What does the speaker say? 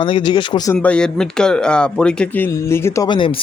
অনেকে জিজ্ঞেস করছেন ভাই, অ্যাডমিট কার্ড পরীক্ষা কি লিখিত হবে না?